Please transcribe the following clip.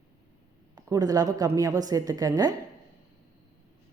கூடுதலாக கம்மியாகவும் சேர்த்துக்கங்க.